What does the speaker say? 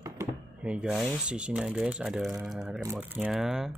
Ini guys, di sini guys ada remote-nya.